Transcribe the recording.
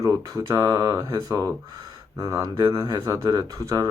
투자해서는 안 되는 회사들에 투자를.